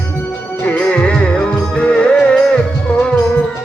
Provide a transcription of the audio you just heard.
কেউ দেখো।